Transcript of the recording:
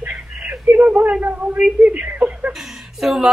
Kinabahan ako, wait. So,